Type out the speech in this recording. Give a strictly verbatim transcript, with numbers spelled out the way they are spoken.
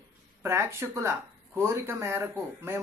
ప్రేక్షకుల కోరిక మేరకు మేము.